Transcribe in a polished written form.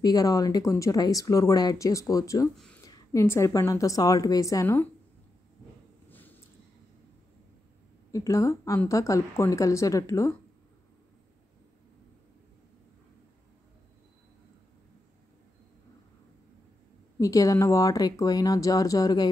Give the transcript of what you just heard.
క్రిస్పీగా రావాలంటే కొంచెం రైస్ ఫ్లోర్ కూడా యాడ్ చేసుకోవచ్చు. నేను సరిపడినంత సాల్ట్ వేసాను. ఇట్లా అంతా కలుపుకోండి కలిసేటట్లు. మీకు ఏదన్నా వాటర్ ఎక్కువైనా జారు జారుగా.